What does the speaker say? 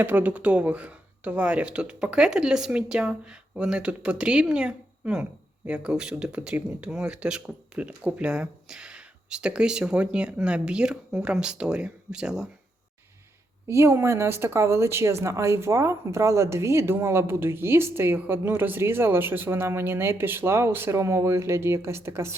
Продуктових товарів тут пакети для сміття, вони тут потрібні, ну, як і усюди потрібні, тому їх теж купляю. Ось такий сьогодні набір у Рамсторі взяла. Є у мене ось така величезна айва, брала дві, думала, буду їсти їх. Одну розрізала, щось вона мені не пішла у сирому вигляді, якась така.